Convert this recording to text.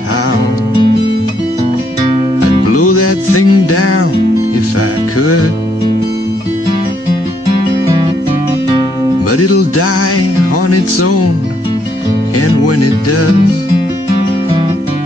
How I'd blow that thing down if I could, but it'll die on its own, and when it does,